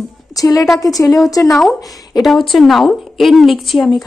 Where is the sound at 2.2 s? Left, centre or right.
Centre.